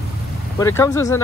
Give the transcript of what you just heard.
But it comes with an